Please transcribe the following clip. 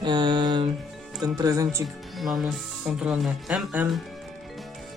Ten prezencik mamy kontrolne MM.